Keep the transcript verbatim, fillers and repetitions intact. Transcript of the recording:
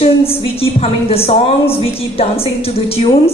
We keep humming the songs, we keep dancing to the tunes.